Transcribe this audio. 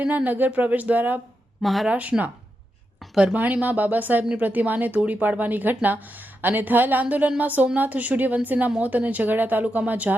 નગર પ્રવેશ દ્વારા મહારાષ્ટ્રના પરભાણીમાં બાબા સાહેબની પ્રતિમાને તોડી પાડવાની ઘટના અને થયેલ આંદોલનમાં સોમનાથ સૂર્યવંશીના મોત અને ઝઘડિયા તાલુકામાં.